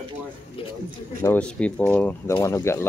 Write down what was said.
Those people, the one who got